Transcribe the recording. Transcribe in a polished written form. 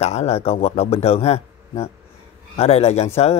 Cả là còn hoạt động bình thường ha. Đó. Ở đây là dàn sớ.